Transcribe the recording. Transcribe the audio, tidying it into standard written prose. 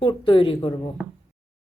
পুর তৈরি করব।